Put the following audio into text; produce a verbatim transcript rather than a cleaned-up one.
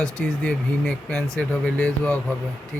Stitch দিয়ে V নেক pant set হবে, লেজ ওয়ার্ক হবে, ঠিক।